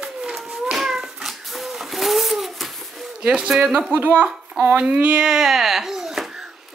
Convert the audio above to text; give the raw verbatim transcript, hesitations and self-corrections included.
Jeszcze jedno pudło? O nie!